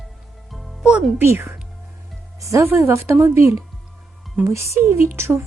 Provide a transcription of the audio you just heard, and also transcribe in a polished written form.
Побіг! Завив автомобіль. Мусій відчув.